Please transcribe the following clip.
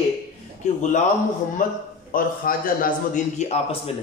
कि ग़ुलाम मोहम्मद और ख्वाजा नाज़िमुद्दीन की आपस में नहीं।